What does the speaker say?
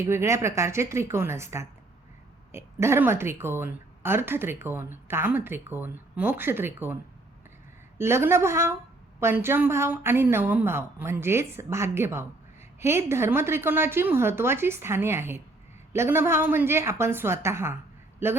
वेगवेगळ्या प्रकारचे त्रिकोण असतात. धर्मत्रिकोण, अर्थत्रिकोण, कामत्रिकोण, मोक्ष त्रिकोण. लग्नभाव, पंचमभाव आणि नवमभाव म्हणजेच भाग्यभाव हे धर्मत्रिकोणाची महत्त्वाची स्थाने आहेत. लग्नभाव म्हणजे आपण स्वतः. लग्न.